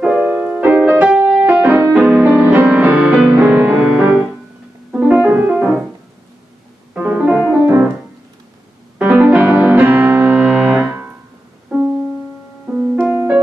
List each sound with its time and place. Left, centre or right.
0.2 s music: right
6.9 s music: centre
7.5 s piano: right
8.9 s music: centre
11.7 s music: centre